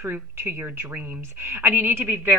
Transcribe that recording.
True to your dreams. And you need to be very